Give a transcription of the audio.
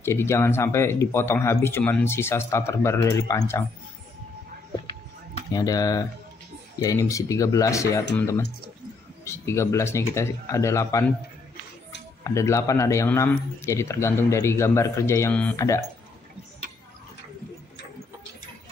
Jadi jangan sampai dipotong habis cuman sisa starter bar dari pancang. Ini ada ya, ini besi 13 ya teman-teman. Besi 13 nya kita ada 8, ada 8, ada yang 6. Jadi tergantung dari gambar kerja yang ada.